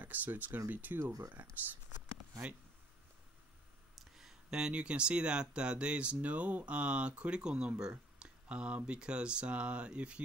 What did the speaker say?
So it's going to be 2 over x, right? Then you can see that there is no critical number because if